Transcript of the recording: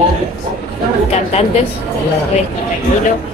y cantantes, puede estar tranquilo.